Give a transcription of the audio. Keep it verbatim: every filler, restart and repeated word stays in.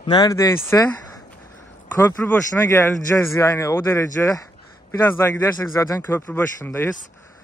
Neredeyse köprü başına geleceğiz yani o derece. Biraz daha gidersek zaten köprü başındayız.